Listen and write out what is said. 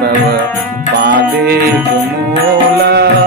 तव पादेक मूल।